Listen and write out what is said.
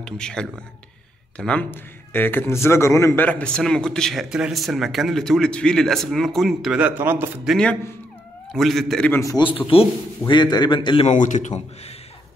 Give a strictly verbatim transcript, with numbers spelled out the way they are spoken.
مش حلوة يعني. تمام. آه، كانت منزله جارون امبارح، بس أنا ما كنتش هقتلها لسه المكان اللي تولد فيه للأسف، لأن أنا كنت بدات أنظف الدنيا. ولدت تقريبا في وسط طوب، وهي تقريبا اللي موتتهم.